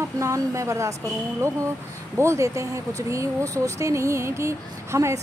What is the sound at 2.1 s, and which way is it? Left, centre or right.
Speech, right.